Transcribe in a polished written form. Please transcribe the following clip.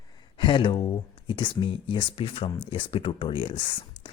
Hello, it is me SP from SP Tutorials.